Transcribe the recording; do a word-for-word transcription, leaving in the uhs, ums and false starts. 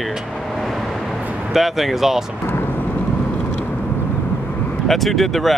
Here. That thing is awesome. That's who did the wrap.